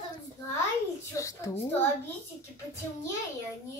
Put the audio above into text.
Знаете, что обидчики потемнее, они.